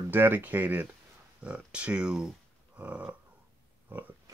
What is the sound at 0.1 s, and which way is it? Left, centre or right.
Speech, right.